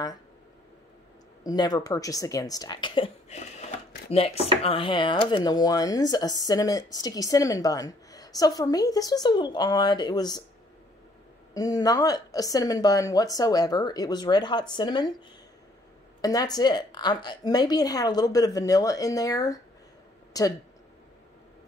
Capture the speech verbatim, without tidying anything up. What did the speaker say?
Never purchase again stack. Next, I have in the ones a cinnamon sticky cinnamon bun. So for me, this was a little odd. It was not a cinnamon bun whatsoever. It was red hot cinnamon, and that's it. I, maybe it had a little bit of vanilla in there to